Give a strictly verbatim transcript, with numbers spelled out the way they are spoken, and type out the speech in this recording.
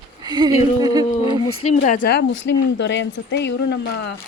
ಇವರು ಮುಸ್ಲಿಂ ರಾಜ, ಮುಸ್ಲಿಂ ದೊರೆ ಅನ್ಸುತ್ತೆ. ಇವರು ನಮ್ಮ.